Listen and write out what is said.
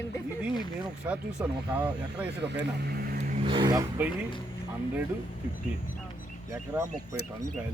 ఇది నేను ఒకసారి చూసాను, ఒక ఎకరా వేసాడు ఒక ఆయన 70, 100, 50 ఎకరా 30 టన్నులు కాయలు.